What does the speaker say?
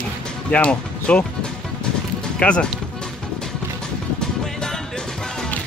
Andiamo, su. Casa.